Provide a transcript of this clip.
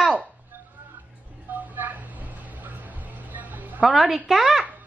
Con nói đi cá.